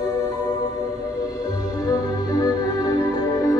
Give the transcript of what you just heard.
(no speech)